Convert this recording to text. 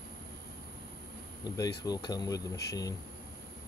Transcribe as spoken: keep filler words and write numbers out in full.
The base will come with the machine.